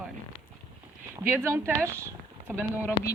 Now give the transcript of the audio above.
Wiedzą też, co będą robili.